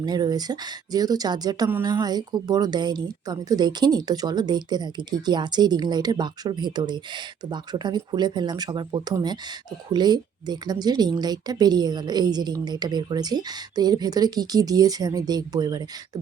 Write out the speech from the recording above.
রয়েছে। যেহেতু চার্জারটা মনে হয় খুব বড় দেয়নি, তো আমি তো দেখিনি, তো চলো দেখতে থাকি কী কী আছে এই রিং লাইটের বাক্সর ভেতরে। তো বাক্সটা আমি খুলে ফেললাম সবার প্রথমে। তো খুলেই দেখলাম যে রিং লাইটটা বেরিয়ে গেল। এই যে রিং লাইটটা বের করেছি, তো এর ভেতরে কী কী দিয়েছে আমি দেখবো এবারে। তো।